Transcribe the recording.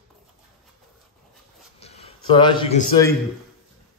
So as you can see,